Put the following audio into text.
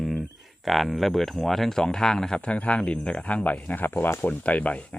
การระเบิดหัวทั้งสองทางนะครับทั้งทางดินและก็ทางใบนะครับเพราะว่าพ่นใต้ใบนะ